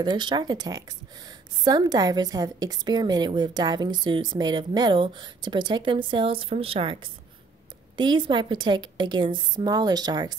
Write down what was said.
Shark attacks. Some divers have experimented with diving suits made of metal to protect themselves from sharks. These might protect against smaller sharks.